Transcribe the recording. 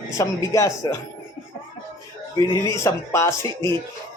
Isang bigas. Binili isang pasi ni.